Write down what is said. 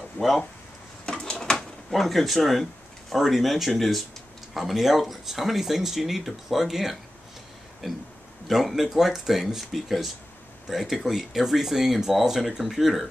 Well, one concern already mentioned is how many outlets? How many things do you need to plug in? And don't neglect things, because practically everything involved in a computer.